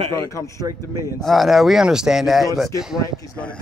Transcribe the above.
He's going to come straight to me. And No, we understand that. He's going to skip rank. He's going to.